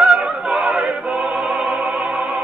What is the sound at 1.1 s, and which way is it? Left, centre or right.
Opera, right.